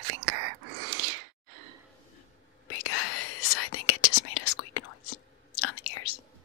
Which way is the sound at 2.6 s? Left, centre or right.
Left.